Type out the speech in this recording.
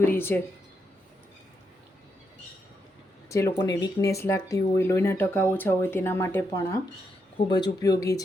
છે. જે લોકોને વીકનેસ લાગતી હોય, લોહીના ટકા ઓછા હોય, તેના માટે પણ આ ખૂબ જ ઉપયોગી છે.